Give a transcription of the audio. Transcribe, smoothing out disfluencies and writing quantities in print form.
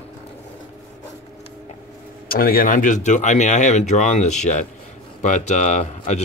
And again, I'm just doing, I mean, I haven't drawn this yet, but I just